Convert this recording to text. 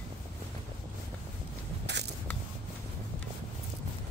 (no speech)